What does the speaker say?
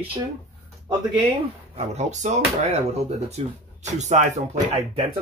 Of the game. I would hope so, right? I would hope that the two sides don't play identical.